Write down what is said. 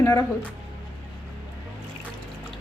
घेणार आहोत.